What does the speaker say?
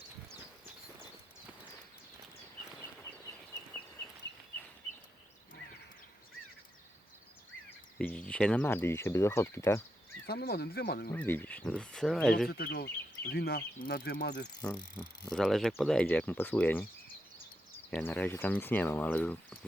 Widzisz, dzisiaj na mady, dzisiaj bez ochotki, tak? Same mady, dwie mady. No widzisz, no to zależy. Nocy tego lina na dwie mady. No, zależy jak podejdzie, jak mu pasuje, nie? Ja na razie tam nic nie mam, ale.